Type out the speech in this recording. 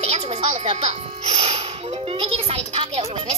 The answer was all of the above. Pinkie decided to talk it over with Miss.